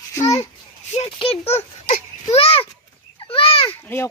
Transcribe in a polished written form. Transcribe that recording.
Ayaw.